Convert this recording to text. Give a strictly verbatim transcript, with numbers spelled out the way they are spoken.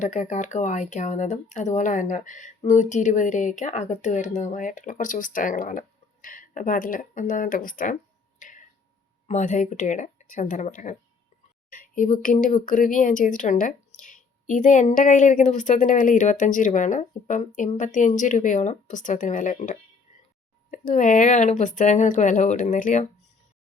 തുടക്കക്കാർക്ക് വായിക്കാവുന്നതും അതുപോലെ തന്നെ നൂറ്റി ഇരുപത് രൂപയ്ക്ക് അകത്ത് വരുന്നതുമായിട്ടുള്ള കുറച്ച് പുസ്തകങ്ങളാണ്. അപ്പോൾ അതിൽ ഒന്നാമത്തെ പുസ്തകം മാധവിക്കുട്ടിയുടെ ചന്ദനമരങ്ങൾ. ഈ ബുക്കിന്റെ ബുക്ക് റിവ്യൂ ഞാൻ ചെയ്തിട്ടുണ്ട്. ഇത് എന്റെ കയ്യിലിരിക്കുന്ന പുസ്തകത്തിന്റെ വില ഇരുപത്തഞ്ച് രൂപയാണ്. ഇപ്പം എൺപത്തിയഞ്ച് രൂപയോളം പുസ്തകത്തിന് വിലയുണ്ട്. ഇത് വേഗമാണ് പുസ്തകങ്ങൾക്ക് വില കൂടുന്നല്ലയോ.